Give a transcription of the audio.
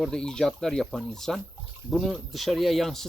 Orada icatlar yapan insan bunu dışarıya yansıtmıyor.